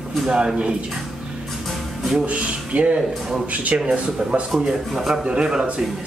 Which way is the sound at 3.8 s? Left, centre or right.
Right.